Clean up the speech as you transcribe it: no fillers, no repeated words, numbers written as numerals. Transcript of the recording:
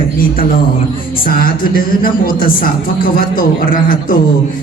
บนี้ตลอด สาธุเด้อ นะโมตัสสะ ภะคะวะโต อะระหะโต